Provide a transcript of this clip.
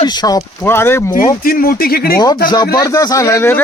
Shop अरे मोप. तीन मोठी खेकडी. मोप जबरदस्त आलेले रे.